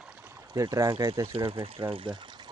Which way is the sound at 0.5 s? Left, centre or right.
Right.